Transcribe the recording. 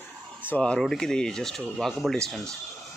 So ఆ రోడ్డుకి ఇది just walkable distance.